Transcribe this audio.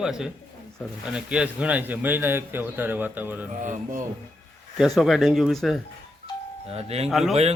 છે અને કેસ ઘણાય છે, મહિના એક થી વધારે વાતાવરણ છે. કહેશો કાંઈ ડેન્ગ્યુ વિશે? આ ડેન્ગ્યુ.